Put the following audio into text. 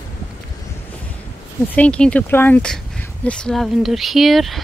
I'm thinking to plant this lavender here.